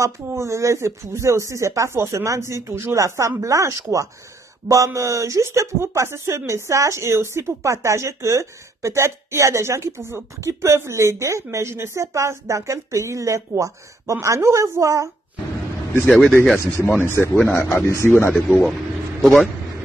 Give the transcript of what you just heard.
Pour les épouser aussi, c'est pas forcément dit toujours la femme blanche, quoi. Bon, juste pour vous passer ce message et aussi pour partager que peut-être il y a des gens qui peuvent l'aider, mais je ne sais pas dans quel pays il est, quoi. Bon, à nous revoir. This guy wey dey here since the morning sef, when I been see when I dey go work. Oh boy.